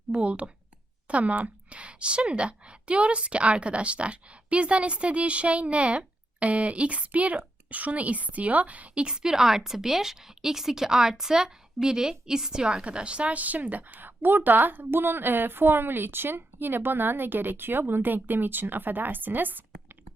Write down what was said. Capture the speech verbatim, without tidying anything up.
Buldum. Tamam. Şimdi diyoruz ki arkadaşlar, bizden istediği şey ne? Ee, x bir şunu istiyor. x bir artı bir, x iki artı biri istiyor arkadaşlar. Şimdi burada bunun e, formülü için yine bana ne gerekiyor? Bunun denklemi için, affedersiniz.